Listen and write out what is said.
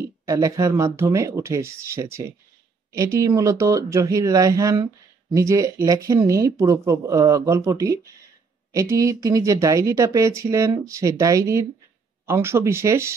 লেখার মাধ্যমে উঠে এসেছে। এটি মূলত জহির রায়হান নিজে লেখেননি পুরো গল্পটি। এটি তিনি যে ডায়েরিটা পেয়েছিলেন সেই ডায়েরির অংশবিশেষ।